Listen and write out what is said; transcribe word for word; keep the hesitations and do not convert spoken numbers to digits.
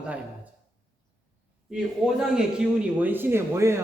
이 말이죠. 이 오장의 기운이 원신에 모여야.